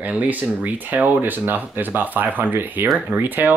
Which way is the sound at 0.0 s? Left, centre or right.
Right.